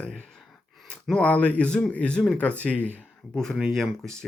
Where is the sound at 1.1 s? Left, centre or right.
Left.